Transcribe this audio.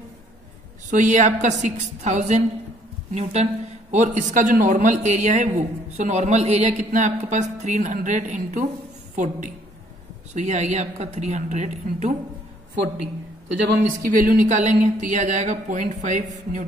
सो ये आपका 6000 न्यूटन और इसका जो नॉर्मल एरिया है वो, so normal area कितना है आपके पास 300 इंटू 40। सो ये आ गया आपका 300 इंटू 40। तो जब हम इसकी वैल्यू निकालेंगे तो ये आ जाएगा 0.5 न्यूटन।